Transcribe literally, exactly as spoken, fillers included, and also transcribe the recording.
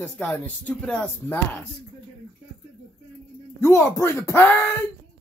This guy in his stupid ass mask. You want to bring the pain?